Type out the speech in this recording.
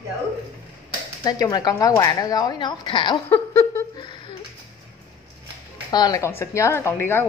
Nói chung là con gói quà nó gói nó Thảo. Hơn là còn sực nhớ nó còn đi gói.